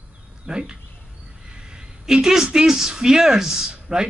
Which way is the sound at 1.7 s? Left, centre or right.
Centre.